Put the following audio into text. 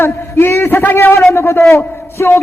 이 세상의 어느 누구도 지옥.